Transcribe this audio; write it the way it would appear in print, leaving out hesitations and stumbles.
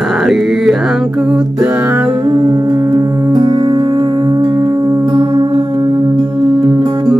Yang ku tahu.